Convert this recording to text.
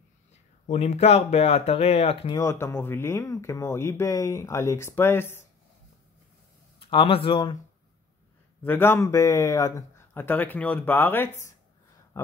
הוא נמכר באתרי הקניות המובילים כמו eBay, AliExpress, אמזון וגם באתרי קניות בארץ.